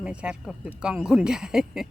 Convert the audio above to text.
ไม่ชัดก็คือกล้องคุณยาย